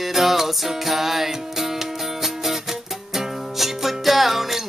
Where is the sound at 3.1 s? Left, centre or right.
Centre.